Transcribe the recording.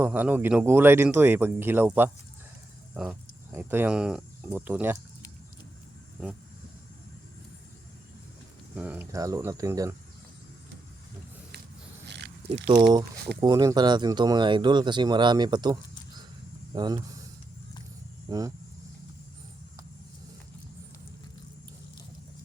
Ano, ginugulay din to eh pag hilaw pa. Oh, ito yung buto niya. Halo natin dyan. Ito, kukunin pa natin to mga idol kasi marami pa to. Ano?